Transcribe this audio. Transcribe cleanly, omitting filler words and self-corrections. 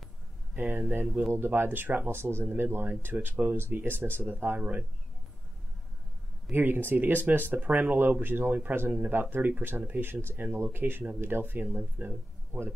And then we'll divide the strap muscles in the midline to expose the isthmus of the thyroid. Here you can see the isthmus, the pyramidal lobe, which is only present in about 30% of patients, and the location of the Delphian lymph node, or the